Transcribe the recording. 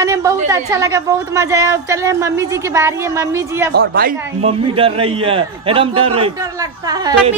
में बहुत अच्छा लगा, बहुत मजा आया। अब चले मम्मी जी की बारी है, मम्मी जी अब। और भाई मम्मी डर रही है, एकदम डर रही, डर लगता है।